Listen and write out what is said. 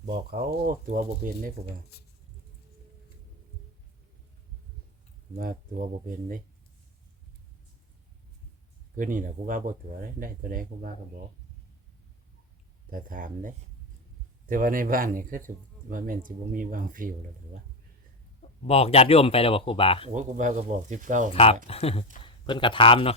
บอกเขา ตั๋วบ่เป็นเด้ครูบา ว่าตั๋วบ่เป็นเด้ คือนี่แหละครูบาบ่ตั๋วเด้ ได้ตัวใดครูบาก็บอก ถ้าถามเด้ แต่ว่าในบ้านนี่คือสิว่าแม่นสิบ่มีวางฟิวแล้วหรือวะ บอกญาติโยมไปแล้วบ่ครูบา โอ้ย ครูบาก็บอก 19 ครับ เพิ่นก็ถามเนาะ